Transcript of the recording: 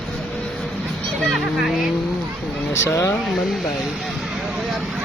Ano sa Manday.